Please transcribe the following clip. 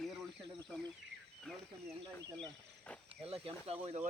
ನೀರು ಉಳಿಸ್ಕೊಂಡಿದ್ದು ಸ್ವಾಮಿ. ನೋಡಿ ಸ್ವಾಮಿ, ಹೆಂಗಾಯ್ತೆಲ್ಲ, ಎಲ್ಲ ಕೆಂಪಾಗೋಯ್ದವ.